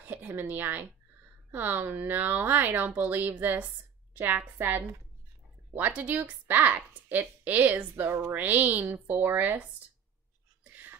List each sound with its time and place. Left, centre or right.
0.1 s a woman's voice: right
7.9 s a woman's voice: right
10.6 s a sound: right